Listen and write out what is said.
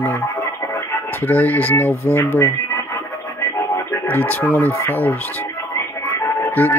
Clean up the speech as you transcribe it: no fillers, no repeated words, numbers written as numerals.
Today is November the 21st. It